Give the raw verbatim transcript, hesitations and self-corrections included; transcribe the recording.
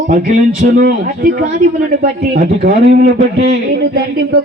పగిలించును. అట్టి కార్యములను బట్టి అట్టి కార్యములను బట్టి నేను దండింప.